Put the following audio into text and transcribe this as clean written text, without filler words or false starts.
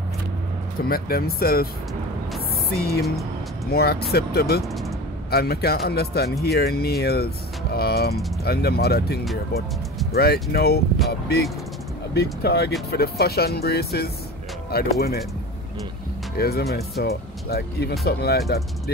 To make themselves seem more acceptable. And I can understand hair, nails, and them other thing there. But right now, a big target for the fashion braces are the women. You see me? So, like, even something like that.